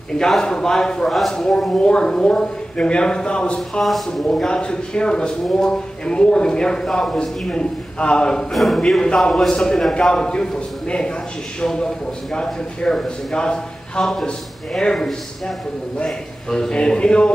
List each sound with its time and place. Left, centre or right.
0.3 s a man's voice: centre
8.5 s speech: centre
9.0 s a man's voice: centre